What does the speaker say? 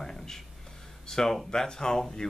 Flange. So that's how you